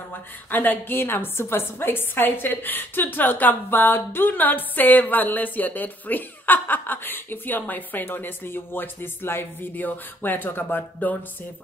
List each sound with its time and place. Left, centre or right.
0.5 s a woman's voice: left